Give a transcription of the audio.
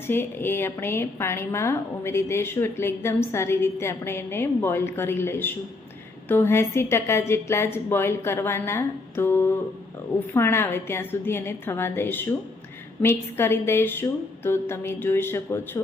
છે એ આપણે પાણીમાં ઉમેરી દઈશું, એટલે એકદમ સારી રીતે આપણે એને બોઇલ કરી લઈશું. તો 80% જેટલા જ બોઇલ કરવાના, તો ઉફાણ આવે ત્યાં સુધી એને થવા દઈશું. મિક્સ કરી દઈશું. તો તમે જોઈ શકો છો.